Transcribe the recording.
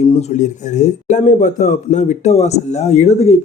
சொல்லியிருக்காரு. எல்லாமே பார்த்தோம் அப்படின்னா விட்ட வாசல்ல இடது கை.